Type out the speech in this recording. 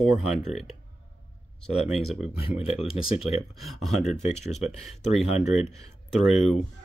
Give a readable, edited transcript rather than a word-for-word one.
400. So that means that we would essentially have 100 fixtures, but 300 through